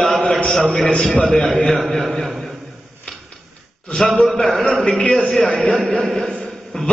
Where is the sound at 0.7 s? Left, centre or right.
Left.